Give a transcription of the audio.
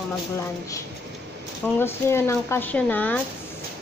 Mag-lunch. Kung gusto niyo ng cashew nuts,